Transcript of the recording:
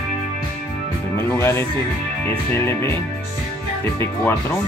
En primer lugar es el SLB TP4.